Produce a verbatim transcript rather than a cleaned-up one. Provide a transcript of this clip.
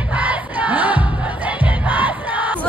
Huh?